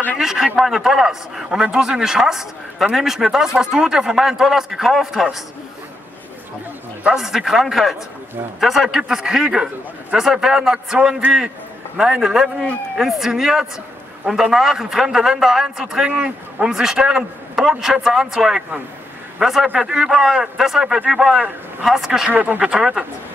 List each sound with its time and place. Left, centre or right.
0.2 s a man's voice: centre
7.2 s a man's voice: centre
22.3 s speech: right
22.6 s a man's voice: centre